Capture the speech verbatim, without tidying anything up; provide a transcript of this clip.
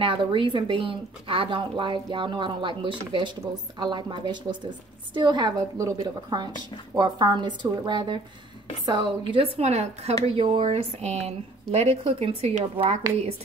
Now, the reason being, I don't like, y'all know I don't like mushy vegetables. I like my vegetables to still have a little bit of a crunch or a firmness to it rather. So you just wanna cover yours and let it cook until your broccoli is